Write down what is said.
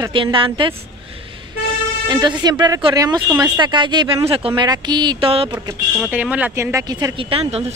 Tienda antes. Entonces siempre recorríamos como esta calle y vemos a comer aquí y todo, porque pues como teníamos la tienda aquí cerquita, entonces.